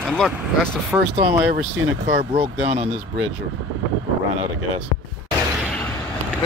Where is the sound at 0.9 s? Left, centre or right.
Centre.